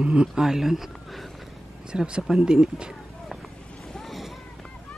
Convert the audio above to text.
Alon. Sarap sa pandinig.